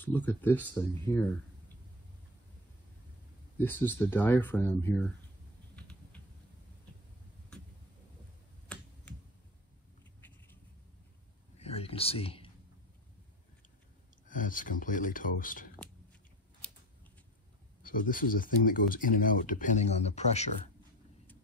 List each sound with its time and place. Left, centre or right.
0.0 s speech: centre
3.5 s speech: centre
5.8 s typing: centre
10.2 s a sound: centre
11.5 s a sound: left
14.2 s speech: left
17.8 s speech: left